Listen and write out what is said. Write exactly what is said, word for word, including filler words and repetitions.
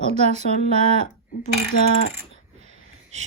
Ondan sonra burada.